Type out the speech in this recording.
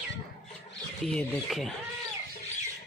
ये देखें।